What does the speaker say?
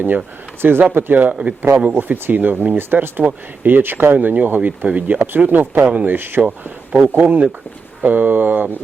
Цей запит я відправив офіційно в міністерство, і я чекаю на нього відповіді. Абсолютно впевнений, що полковник.